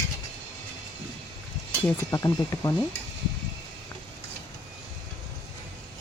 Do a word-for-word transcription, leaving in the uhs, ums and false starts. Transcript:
చేసి పక్కన పెట్టుకొని.